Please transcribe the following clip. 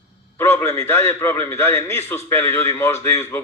Problem i dalje, problem i dalje. Nisu uspeli ljudi možda i zbog